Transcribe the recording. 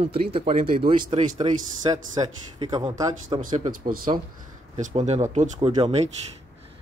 30 42 3377. Fica à vontade, estamos sempre à disposição, respondendo a todos cordialmente.